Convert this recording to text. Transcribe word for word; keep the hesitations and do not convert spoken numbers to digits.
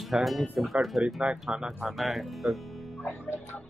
है नहीं, SIM card खरीदना है, खाना खाना है। तो।